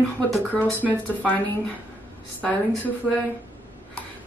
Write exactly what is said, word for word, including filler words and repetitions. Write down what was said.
With the Curlsmith Defining Styling Souffle.